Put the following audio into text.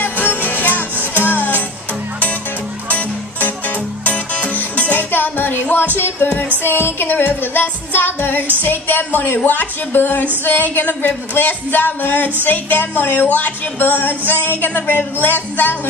Take that money, watch it burn, sink in the river, the lessons I learned. Take that money, watch it burn, sink in the river, lessons I learned. Take that money, watch it burn, sink in the river, lessons I learned.